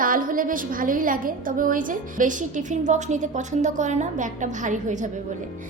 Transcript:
লাল হলে বেশ ভালোই লাগে, তবে ওই যে বেশি টিফিন বক্স নিতে পছন্দ করে না, ব্যাগটা ভারী হয়ে যাবে বলে।